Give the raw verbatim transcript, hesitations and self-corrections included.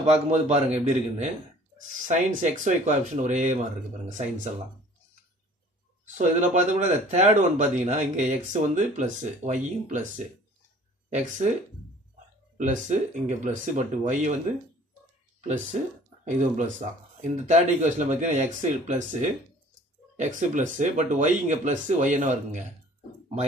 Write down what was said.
பார்க்கும்போது பாருங்கள் எப்படி இருக்குன்னு. Science X Y coefficient ஒரே மாதிரி இருக்குது பாருங்கள் சைன்ஸ் எல்லாம். ஸோ இதில் பார்த்தோம்னா இந்த தேர்ட் ஒன் பார்த்தீங்கன்னா இங்கே எக்ஸ் வந்து ப்ளஸ்ஸு, ஒய்யும் plus, x plus இங்கே plus, but Y வந்து ப்ளஸ்ஸு, இதுவும் ப்ளஸ் தான். இந்த தேர்ட் ஈக்குவேஷனில் பார்த்தீங்கன்னா X plus X plus, but Y இங்கே ப்ளஸ்ஸு, ஒய் என்ன இருக்குங்க?